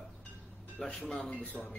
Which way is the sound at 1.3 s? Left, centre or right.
Left.